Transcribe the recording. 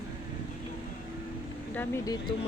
Dami dito.